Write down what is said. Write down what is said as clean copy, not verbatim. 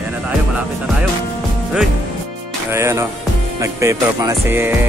Ayan na tayo, malapit na tayo. Hey! Ayan o, nag-paper pa na si